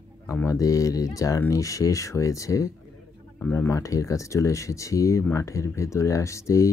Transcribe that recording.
আমাদের জার্নি শেষ হয়েছে, আমরা মাঠের কাছে চলে এসেছি। মাঠের ভেতরে আসতেই।